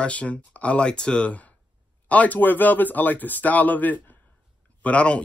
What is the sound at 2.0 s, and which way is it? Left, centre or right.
Speech, left.